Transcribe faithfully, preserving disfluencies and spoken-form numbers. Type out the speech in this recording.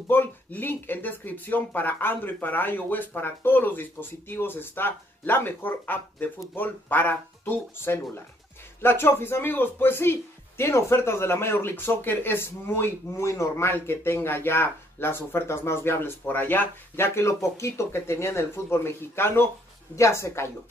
Fútbol, link en descripción para Android, para iOS, para todos los dispositivos está la mejor app de fútbol para tu celular. La Chofis, amigos, pues sí, tiene ofertas de la Major League Soccer. Es muy, muy normal que tenga ya las ofertas más viables por allá, ya que lo poquito que tenía en el fútbol mexicano ya se cayó.